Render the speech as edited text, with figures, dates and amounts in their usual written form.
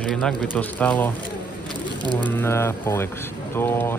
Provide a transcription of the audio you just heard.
Інак би то стало un полик 100.